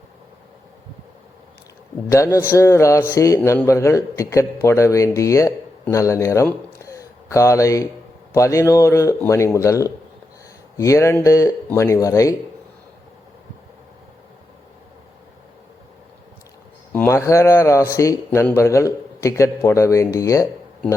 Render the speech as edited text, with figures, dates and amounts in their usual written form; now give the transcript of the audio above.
தனுசு ராசி நண்பர்கள் டிக்கெட் போட வேண்டிய நல்ல நேரம் காலை 11 மணி முதல் 2 மணி வரை. மகர ராசி நண்பர்கள் டிக்கெட் போட வேண்டிய.